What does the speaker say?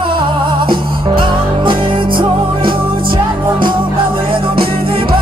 А ми тую червону калину підіймемо.